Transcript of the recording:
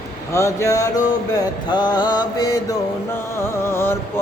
হাজারো ব্যথা বেদনার।